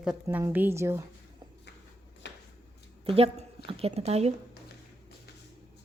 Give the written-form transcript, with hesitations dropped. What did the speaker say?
Ikot ng video. Tijak, akyat na tayo.